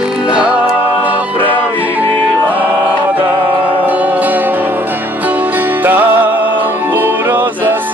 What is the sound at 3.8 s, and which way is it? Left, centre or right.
Music, right.